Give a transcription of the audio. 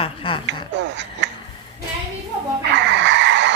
ค่ะค่ะ แม่มีพ่อบอกแม่